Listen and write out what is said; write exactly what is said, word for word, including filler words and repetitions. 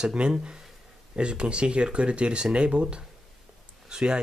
Admin. As you can see here, currently it is enabled. So yeah.